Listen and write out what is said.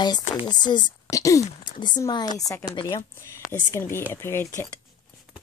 Guys, this is my second video. This is going to be a period kit.